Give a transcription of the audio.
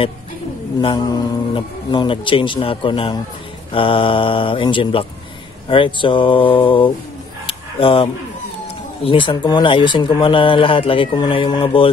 Nung nag-change na ako ng engine block. Alright, so linisan ko muna, ayusin ko muna lahat, lagay ko muna yung mga bolt.